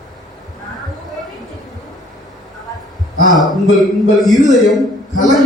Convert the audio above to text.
உங்கள் இருதயம்.